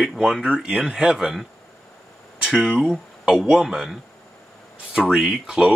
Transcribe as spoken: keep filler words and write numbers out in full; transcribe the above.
Wonder in heaven. Two, a woman. Three, clothed.